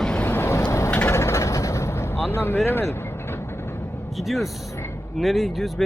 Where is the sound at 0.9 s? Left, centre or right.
Left.